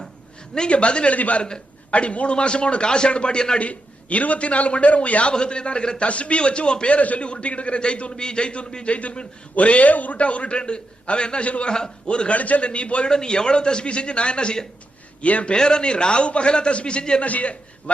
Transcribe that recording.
நீங்க பதில் எழுதி பாருங்க. அடி 3 மாசமா உனக்கு காசு அனுப்பாட்டி என்னடி, 24 மணி நேரம் உன் ஞாபகத்திலே தான் இருக்கிற, தஸ்பீ வச்சு உன் பேரை சொல்லி உருட்டிக்கிட்டு இருக்கிற, Zaitoon B Zaitoon B Zaitoon B ஒரே உருட்டா உருட்டேண்டு. அவன் என்ன சொல்லுவா, ஒரு கழிச்சல் நீ போயிட, நீ எவ்வளவு தஸ்பீ செஞ்சு நான் என்ன செய்ய, என் பேரை நீ ராவு பகலா தஸ்பீ செஞ்சு என்ன செய்ய?